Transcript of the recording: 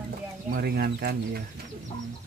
Meringankan ya.